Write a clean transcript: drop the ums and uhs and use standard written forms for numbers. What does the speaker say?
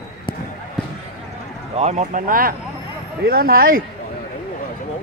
Rồi một mình á. Đi lên thầy.